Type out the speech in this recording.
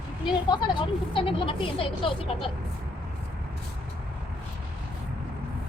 నేను పోస్తాను కాబట్టి తుడుస్తాను, మళ్ళీ మట్టి ఎంత ఎగురుతో వచ్చి పడతారు.